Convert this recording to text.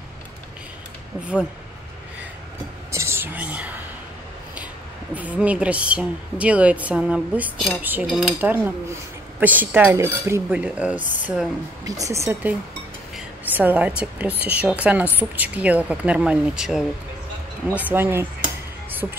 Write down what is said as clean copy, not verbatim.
В Мигросе. Делается она быстро, вообще элементарно. Посчитали прибыль с пиццы с этой. Салатик плюс еще. Оксана супчик ела, как нормальный человек. Мы с Ваней супчик.